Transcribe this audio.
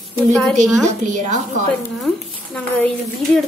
உங்களுக்கு தெரியுதா கிளியரா? பாருங்க, நாங்கள் இது வீடியோ.